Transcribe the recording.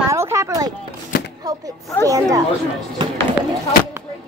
Bottle cap or like help it stand up.